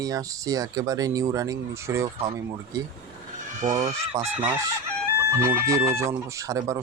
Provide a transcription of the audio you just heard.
নিয়ে আসছি একেবারে নিউ রানিং মিশরীয় ফাওমি মুরগি। বয়স 5 মাস, মুরগির ওজন 12.5।